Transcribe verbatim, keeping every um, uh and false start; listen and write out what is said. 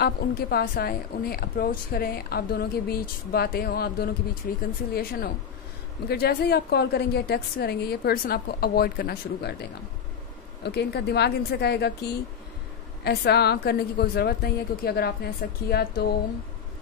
आप उनके पास आए, उन्हें अप्रोच करें, आप दोनों के बीच बातें हों, आप दोनों के बीच रिकन्सिलिएशन हो, मगर जैसे ही आप कॉल करेंगे या टेक्स्ट करेंगे, ये पर्सन आपको अवॉइड करना शुरू कर देगा। ओके, इनका दिमाग इनसे कहेगा कि ऐसा करने की कोई ज़रूरत नहीं है, क्योंकि अगर आपने ऐसा किया तो।